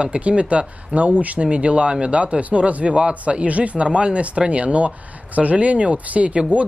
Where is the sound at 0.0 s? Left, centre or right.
Right.